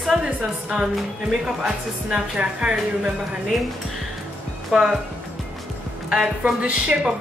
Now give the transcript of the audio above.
Saw this on a makeup artist Snapchat. I can't really remember her name, but from the shape of